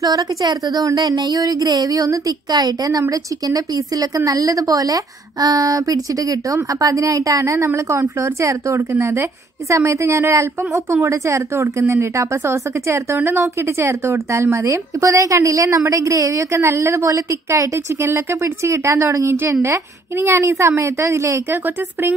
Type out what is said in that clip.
ഫ്ലോറൊക്കെ ചേർത്തത് കൊണ്ട് തന്നെ ഈ ഒരു ഗ്രേവി ഒന്ന് തിക്കായിട്ട് നമ്മുടെ ചിക്കന്റെ പീസിലൊക്കെ നല്ലതുപോലെ പിടിച്ചിട്ട് കിട്ടും. അപ്പോൾ അതിനായിട്ടാണ് നമ്മൾ കോൺഫ്ലോർ ചേർത്ത് കൊടുക്കുന്നത്. ഈ സമയത്ത് ഞാനൊരല്പം ഉപ്പും കൂടെ ചേർത്ത് കൊടുക്കുന്നുണ്ട് കേട്ടോ. അപ്പോൾ സോസൊക്കെ ചേർത്തുകൊണ്ട് നോക്കിയിട്ട് ചേർത്ത് കൊടുത്താൽ മതി. ഇപ്പോൾ ഇതേ കണ്ടില്ലേ, നമ്മുടെ ഗ്രേവിയൊക്കെ നല്ലതുപോലെ തിക്കായിട്ട് ചിക്കനിലൊക്കെ പിടിച്ച് കിട്ടാൻ തുടങ്ങിയിട്ടുണ്ട്. ഇനി ഞാൻ ഈ സമയത്ത് ഇതിലേക്ക് കുറച്ച് സ്പ്രിംഗ്